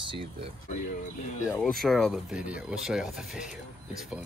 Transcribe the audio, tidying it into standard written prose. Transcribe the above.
See the video. Yeah, we'll show y'all the video. We'll show y'all the video. It's fun.